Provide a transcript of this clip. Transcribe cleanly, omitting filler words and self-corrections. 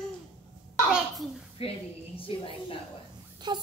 Pretty. Pretty. She likes that one.